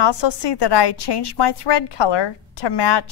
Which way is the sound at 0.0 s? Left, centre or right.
Left.